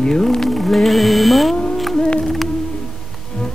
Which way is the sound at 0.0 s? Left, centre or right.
Centre.